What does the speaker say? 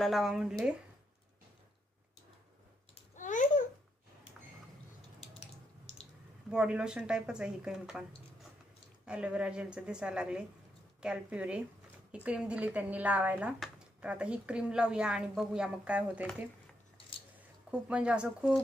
लावा म्हटले. Body lotion टाईपच आहे ही क्रीम पण, ॲलोवेरा जेलचं दिसायला लागले. कॅल्प्युरे ही क्रीम दिली त्यांनी लावायला. तर आता ही क्रीम लावूया आणि बघूया मग काय होतंय ते. खूप म्हणजे असं खूप.